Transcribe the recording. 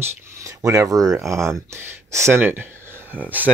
Whenever Senate